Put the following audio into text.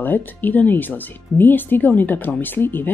Toalet i da ne izlazi. Nije stigao ni da promisli i